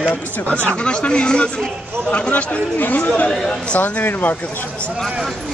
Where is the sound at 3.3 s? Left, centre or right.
Centre.